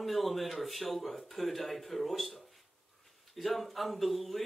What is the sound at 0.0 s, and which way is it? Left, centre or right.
Speech, centre.